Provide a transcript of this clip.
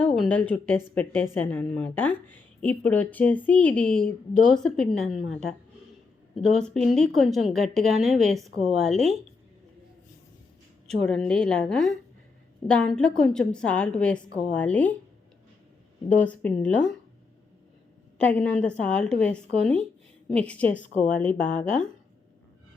ఉండలు చుట్టేసి పెట్టేశాను అనమాట. ఇప్పుడు వచ్చేసి ఇది దోశ పిండి అనమాట. దోశ పిండి కొంచెం గట్టిగానే వేసుకోవాలి. చూడండి ఇలాగా. దాంట్లో కొంచెం సాల్ట్ వేసుకోవాలి. దోశ పిండిలో తగినంత సాల్ట్ వేసుకొని మిక్స్ చేసుకోవాలి బాగా.